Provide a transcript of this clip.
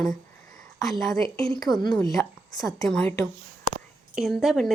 അല്ലാതെ എനിക്കൊന്നുമില്ല സത്യമായിട്ടും. എന്താ പെണ്ണെ?